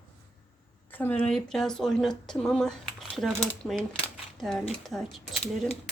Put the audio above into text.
Kamerayı biraz oynattım ama kusura bakmayın değerli takipçilerim.